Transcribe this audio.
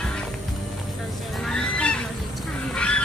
Lom zem mas lom zem tshaj li.